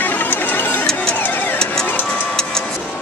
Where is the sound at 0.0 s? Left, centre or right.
Left.